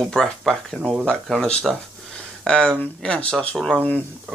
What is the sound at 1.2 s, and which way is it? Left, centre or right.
Speech, centre.